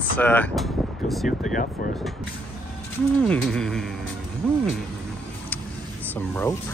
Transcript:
Let's go see what they got for us. Some rope.